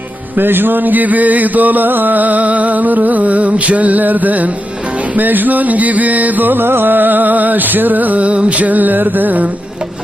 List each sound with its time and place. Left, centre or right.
0.3 s music: right